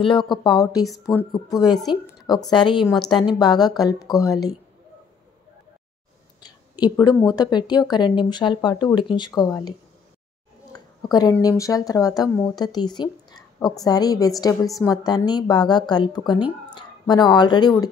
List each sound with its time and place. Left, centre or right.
0.0 s a woman's voice: left
6.4 s a woman's voice: centre
10.7 s a sound: centre
11.3 s speech: centre